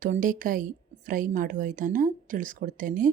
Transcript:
ತೊಂಡೆಕಾಯಿ ಫ್ರೈ ಮಾಡುವ ವಿಧಾನ ತಿಳಿಸ್ಕೊಡ್ತೇನೆ.